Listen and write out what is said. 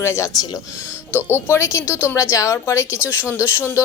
যাচ্ছিল। তো উপরে কিন্তু তোমরা যাওয়ার পরে কিছু সুন্দর সুন্দর।